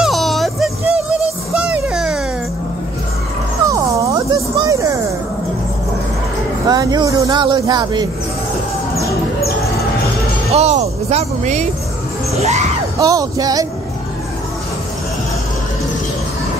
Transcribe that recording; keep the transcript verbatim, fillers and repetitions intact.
Oh, it's a cute little spider. Oh, it's a spider. And you do not look happy. Oh, is that for me? Yeah. Oh, okay.